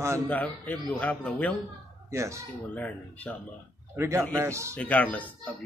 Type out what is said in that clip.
If you have the will, you will learn, inshallah. Regardless. Regardless of.